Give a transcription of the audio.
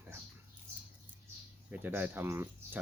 นะครับ เพื่อจะได้ทำ